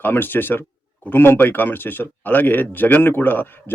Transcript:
Comments చేశారు, కుటుంబంపై comments చేశారు. అలాగే జగన్ని కూడా.